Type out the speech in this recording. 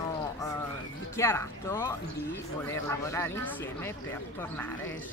Dichiarato di voler lavorare insieme per tornare.